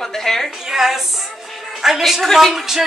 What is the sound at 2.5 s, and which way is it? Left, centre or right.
Music, centre.